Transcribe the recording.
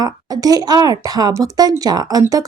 अध्याय 8 हा भक्तांच्या.